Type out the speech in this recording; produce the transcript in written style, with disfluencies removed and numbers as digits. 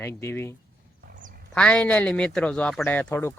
નાખી દેવી. ફાઇનલી મિત્રો, જો આપણે થોડુંક.